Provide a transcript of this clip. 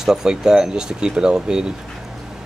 Stuff like that, and just to keep it elevated.